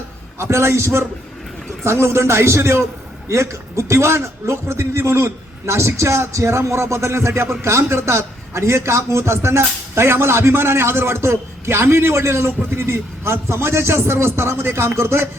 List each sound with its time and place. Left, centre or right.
0.5 s a man's voice: right